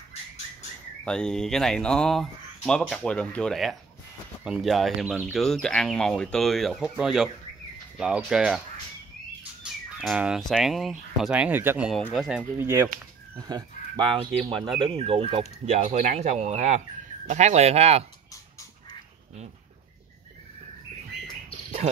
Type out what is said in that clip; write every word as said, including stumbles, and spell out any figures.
Tại vì cái này nó mới bắt cặp ngoài rừng chưa đẻ, mình về thì mình cứ cho ăn mồi tươi đậu phúc đó vô là ok à. À sáng hồi sáng thì chắc mọi người cũng có xem cái video ba con chim mình nó đứng gụn cục, giờ phơi nắng xong rồi thấy không, nó khác liền thấy không? Ừ.